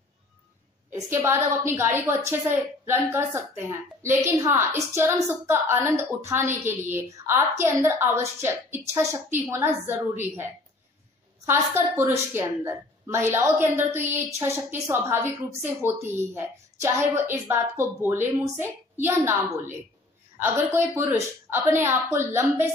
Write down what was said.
इसके बाद आप अपनी गाड़ी को अच्छे से रन कर सकते हैं। लेकिन हाँ, इस चरम सुख का आनंद उठाने के लिए आपके अंदर आवश्यक इच्छा शक्ति होना जरूरी है, खासकर पुरुष के अंदर। महिलाओं के अंदर तो ये इच्छा शक्ति स्वाभाविक रूप से होती ही है, चाहे वो इस बात को बोले मुंह से या ना बोले। अगर कोई पुरुष अपने आप को लंबे